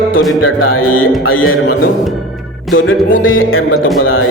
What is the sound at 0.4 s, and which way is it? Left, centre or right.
Speech, left.